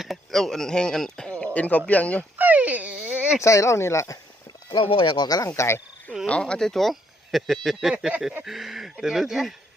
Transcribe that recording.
เอาอันแห้งอันเอ็นเขาเปียงอยู่ ใส่เรานี่ล่ะ เราบ่อยากออกกำลังกาย เอาใจโจง เดี๋ยวดูสิ